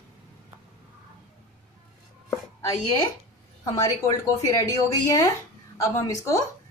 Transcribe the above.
आइए, हमारी cold coffee ready हो गई है। अब हम इसको